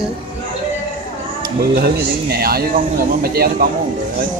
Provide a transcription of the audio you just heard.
Bự hơn những mẹ chứ con là mà treo thì con muốn được thôi.